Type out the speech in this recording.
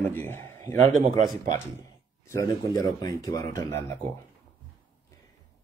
United Democracy Party, Silaniŋ Kunjaroo ka ɲiŋ kibaaroo tandi ali la ko